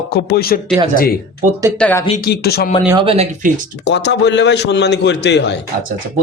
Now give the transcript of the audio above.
65,000। জি। প্রত্যেকটা গাভী কি একটু সম্মানী হবে নাকি ফিক্সড? কথা বললে ভাই সম্মানী করতেই হয়। আচ্ছা আচ্ছা।